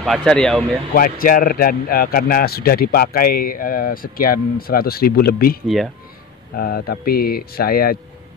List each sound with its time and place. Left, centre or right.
0.0 s speech: centre
0.9 s a man's voice: left